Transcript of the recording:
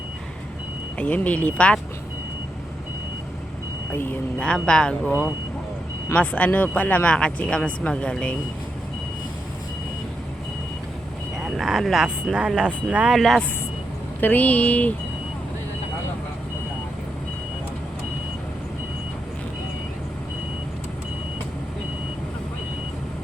Ayun, lilipat. Ayun na, bago. Mas ano pala mga kachika, mas magaling. Yan na, last na, last na, last three.